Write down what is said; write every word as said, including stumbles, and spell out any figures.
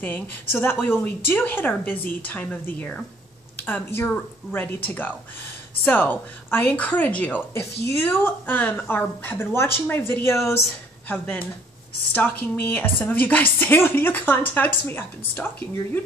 So that way when we do hit our busy time of the year, um, you're ready to go. So I encourage you, if you um, are have been watching my videos, have been stalking me, as some of you guys say when you contact me, I've been stalking your